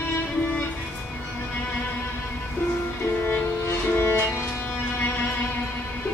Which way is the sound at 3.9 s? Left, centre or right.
Left.